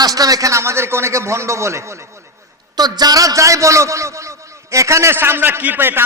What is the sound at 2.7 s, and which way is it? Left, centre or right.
A man's voice, right.